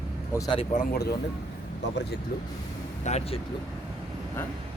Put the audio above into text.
ఒకసారి ఈ పొలం కూడా చూడండి, కొబ్బరి చెట్లు, తాటి చెట్లు.